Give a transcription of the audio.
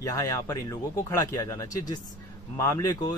यहाँ पर इन लोगों को खड़ा किया जाना चाहिए। जिस मामले को,